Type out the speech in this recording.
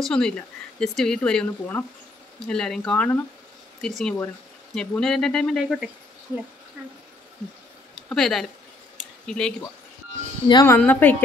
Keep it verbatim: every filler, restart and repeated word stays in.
ആവശ്യമൊന്നുമില്ല. ജസ്റ്റ് വീട്ടിൽ വരെ ഒന്ന് പോകണം, എല്ലാവരെയും കാണണം, തിരിച്ചിങ്ങ് പോരണം. നെബൂനൊരു എന്റർടൈൻമെൻറ്റ് ആയിക്കോട്ടെ അല്ലേ? അപ്പോൾ ഏതായാലും വീട്ടിലേക്ക് പോവാം. ഞാൻ വന്നപ്പോൾ.